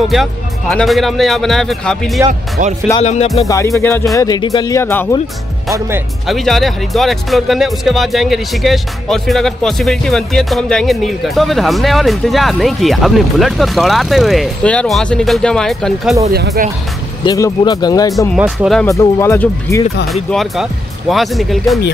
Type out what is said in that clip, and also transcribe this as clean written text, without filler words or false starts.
हो गया, खाना वगैरह हमने यहाँ बनाया, फिर खा पी लिया और फिलहाल हमने अपना गाड़ी वगैरह जो है रेडी कर लिया। राहुल और मैं अभी जा रहे हैं हरिद्वार एक्सप्लोर करने, उसके बाद जाएंगे ऋषिकेश और फिर अगर पॉसिबिलिटी बनती है तो हम जाएंगे नीलकंठ। तो फिर हमने और इंतजार नहीं किया, अपनी बुलेट को दौड़ाते हुए। तो यार वहाँ से निकल के हम आए कनखल और यहाँ का देख लो पूरा गंगा एकदम मस्त हो रहा है। मतलब वो वाला जो भीड़ था हरिद्वार का, वहाँ से निकल के हम।